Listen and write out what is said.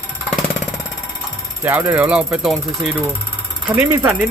แจ๋วเดี๋ยวเราไปตวงซีซีดู คันนี้มีสั่นนิด